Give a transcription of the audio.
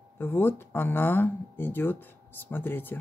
Вот она идет, смотрите.